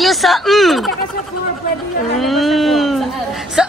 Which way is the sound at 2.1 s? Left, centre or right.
Centre.